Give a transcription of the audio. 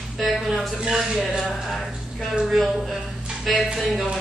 Back when I was at Morehead, I got a real bad thing going.